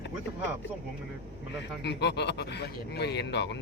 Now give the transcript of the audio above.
เว้ยสภาพส่งผมมันเริ่มทาง บ่เห็น ไม่เห็นดอกมัน